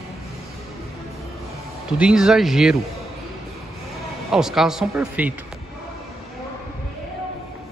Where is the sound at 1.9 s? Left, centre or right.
Centre.